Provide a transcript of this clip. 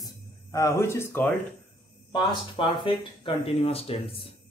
Which is called past perfect continuous tense.